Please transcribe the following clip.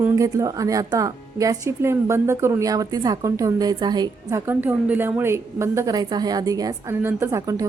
घेतलं आणि आता गॅसची फ्लेम बंद करून यावरती झाकण ठेवून द्यायचं आहे. झाकण ठेवून दिल्यामुळे बंद करायचं आहे आधी गॅस आणि नंतर झाकण ठेवून.